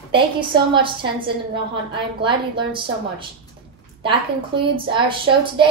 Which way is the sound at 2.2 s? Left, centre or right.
Centre.